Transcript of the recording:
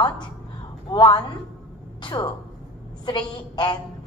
1, 2, 3, and